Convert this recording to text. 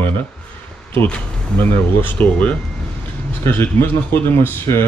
Мене. Тут мене влаштовує. Скажіть, ми знаходимося.